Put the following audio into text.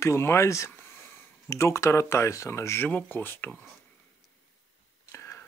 Купил мазь доктора Тайсона с живокостом.